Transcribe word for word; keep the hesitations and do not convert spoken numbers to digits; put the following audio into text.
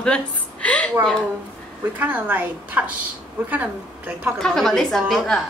Well, yeah. We kind of like touch, we kind of like talk, about, talk about this a bit lah.